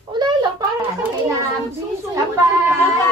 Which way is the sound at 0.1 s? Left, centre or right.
Centre.